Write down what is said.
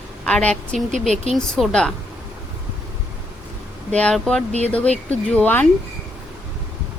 আর এক চিমটি baking soda. দেওয়ার পর দিয়ে দেবো একটু জোয়ান।